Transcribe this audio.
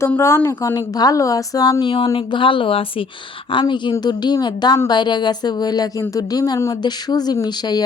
তোমরা অনেক অনেক ভালো আছো, আমিও অনেক ভালো আছি। আমি কিন্তু ডিমের দাম বাইরে গেছে বইলা কিন্তু ডিমের মধ্যে সুজি মিশাইয়া।